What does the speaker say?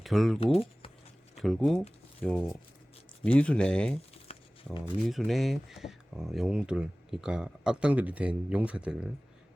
결국 요 민순의 영웅들, 그러니까 악당들이 된 용사들.